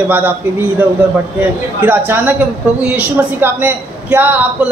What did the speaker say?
बाद आपके भी इधर उधर भटके हैं, फिर अचानक प्रभु यीशु मसीह का आपने क्या आपको।